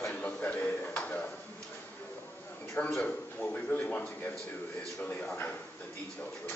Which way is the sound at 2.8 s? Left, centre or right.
Left.